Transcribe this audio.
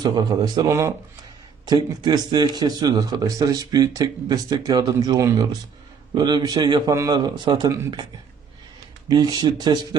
Arkadaşlar, ona teknik desteği kesiyoruz arkadaşlar. Hiçbir teknik destek yardımcı olmuyoruz. Böyle bir şey yapanlar zaten bir kişi tespit.